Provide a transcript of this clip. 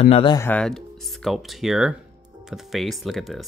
Another head sculpt here for the face. Look at this.